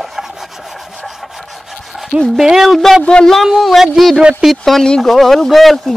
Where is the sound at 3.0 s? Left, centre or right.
Centre.